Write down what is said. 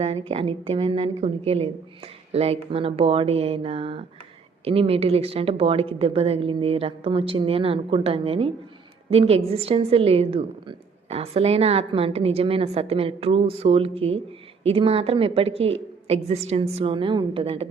దానికి, అనిత్యమైన దానికి ఉనికే లేదు. లైక్ మన బాడీ అయినా, ఎనీ మెటీరియల్ అంటే బాడీకి దెబ్బ తగిలింది, రక్తం వచ్చింది అని అనుకుంటాం, కానీ దీనికి ఎగ్జిస్టెన్సే లేదు. అసలైన ఆత్మ అంటే నిజమైన సత్యమైన ట్రూ సోల్కి ఇది మాత్రం ఎప్పటికీ ఎగ్జిస్టెన్స్లోనే ఉంటుంది. అంటే.